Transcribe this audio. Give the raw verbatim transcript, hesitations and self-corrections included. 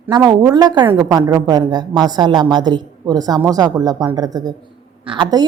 நம்ம உருளைக்கிழங்கு பண்ணுறோம் பாருங்கள், மசாலா மாதிரி ஒரு சமோசாக்குள்ளே பண்ணுறதுக்கு, அதையும்.